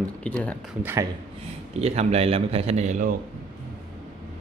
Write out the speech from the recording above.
คิดจะคนไทยคิดจะทำอะไรแล้วไม่แพ้ชาติใดในโลก